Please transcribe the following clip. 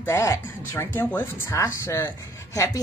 Back, Drinking with Tasha. Happy